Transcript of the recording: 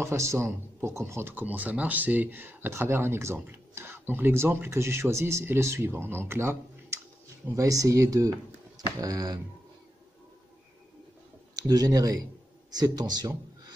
Façon pour comprendre comment ça marche, c'est à travers un exemple. Donc l'exemple que j'ai choisi est le suivant. Donc là, on va essayer de générer cette tension.